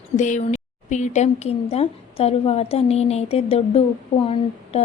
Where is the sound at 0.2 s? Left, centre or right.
Left.